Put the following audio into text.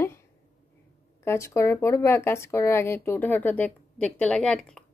কাজ করার পর বা কাজ করার আগে একটু উঠা উঠা দেখতে লাগে। আর।